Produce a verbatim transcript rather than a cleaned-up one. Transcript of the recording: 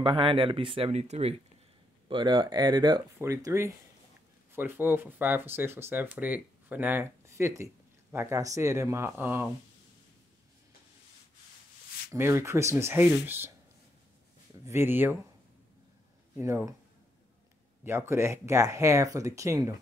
Behind that'll be seventy-three. But uh, add it up, forty-three, forty-four, forty-five, forty-six, forty-seven, forty-eight, forty-nine, fifty. Like I said in my um Merry Christmas Haters video, you know, y'all could have got half of the kingdom.